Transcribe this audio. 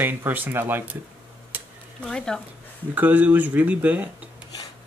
Sane person that liked it. Why though? Because it was really bad.